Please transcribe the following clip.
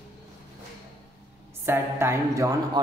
Set time zone.